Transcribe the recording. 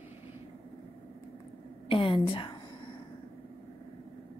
And